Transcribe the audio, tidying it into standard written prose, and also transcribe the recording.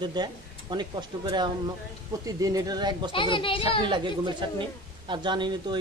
দেয় অনেক কষ্ট করে। প্রতিদিন এটার এক বস্তা করে চাটনি লাগে, গমের চাটনি। আর জানেনি তো।